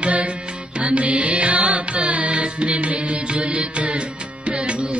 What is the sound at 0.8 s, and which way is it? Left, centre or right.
Music, right.